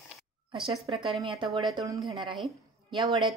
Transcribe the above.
अशाच प्रकारे मी आता वड्या तळून घेणार आहे. या वड्या.